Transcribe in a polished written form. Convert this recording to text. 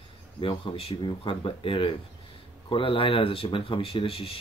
ביום חמישי, במיוחד בערב. כל הלילה הזה שבין חמישי לשישי.